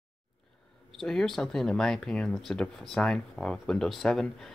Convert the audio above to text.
So here's something, in my opinion, that's a design flaw with Windows 7.